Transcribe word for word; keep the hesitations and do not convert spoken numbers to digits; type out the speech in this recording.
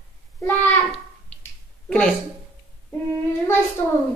La... Crea. Mm, nuestro.